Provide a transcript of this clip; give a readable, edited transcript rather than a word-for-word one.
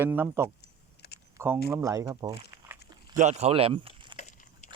เป็นน้ำตก คลองน้ำไหลครับผม ยอดเขาแหลม